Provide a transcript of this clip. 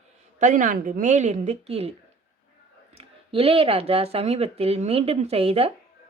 14. மேலிருந்து கீழ். இளையராஜா சமீபத்தில் மீண்டும் செய்த.